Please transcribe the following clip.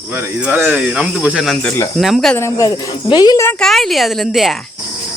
வேற இது வேற நம்பு போச்சு என்னன்னு தெரியல. நமக்கு அது வெயில் தான் காயலையா அதுலேருந்தே.